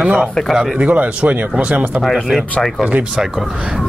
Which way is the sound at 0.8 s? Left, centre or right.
Right.